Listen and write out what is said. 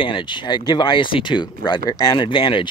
Advantage. Give ISC2, rather, an advantage.